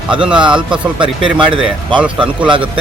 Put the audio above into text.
ಅದನ್ನು ಅಲ್ಪ ಸ್ವಲ್ಪ ರಿಪೇರಿ ಮಾಡಿದರೆ ಭಾಳಷ್ಟು ಅನುಕೂಲ ಆಗುತ್ತೆ.